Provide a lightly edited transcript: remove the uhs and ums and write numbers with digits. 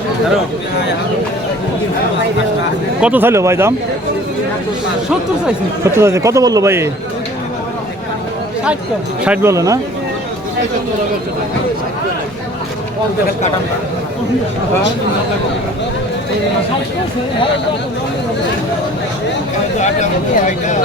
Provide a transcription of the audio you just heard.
কত চাইলো ভাই দাম? 70 চাইছি। 70 চাইছে। কত বললো ভাই? 60 বলো না?